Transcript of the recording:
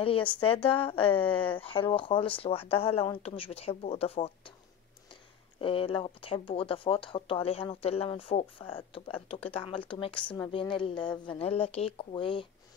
السادة حلوة خالص لوحدها لو انتوا مش بتحبوا إضافات. لو بتحبوا إضافات حطوا عليها نوتيلا من فوق، فتبقى انتوا كده عملتوا mix ما بين ال vanilla cake.